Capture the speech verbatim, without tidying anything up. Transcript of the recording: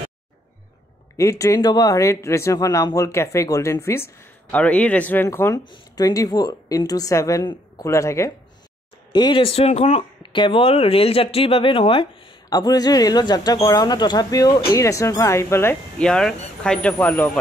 এই ট্ৰেইন ডবা শাৰীত ৰেষ্টুৰেণ্টখনৰ নাম হ'ল cafe golden fish আৰু এই ৰেষ্টুৰেণ্টখন twenty four into seven খোলা থাকে। এই ৰেষ্টুৰেণ্টখন কেৱল ৰেল যাত্ৰীৰ বাবে নহয়, আপুনি যদি ৰেলত যাত্ৰা কৰাও নাই, তথাপিও এই ৰেষ্টুৰেণ্টখন আহি পেলাই ইয়াৰ খাদ্য সোৱাদ ল'ব পাৰে।